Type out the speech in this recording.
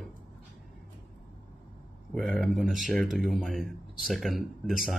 Where I'm going to share to you my second design.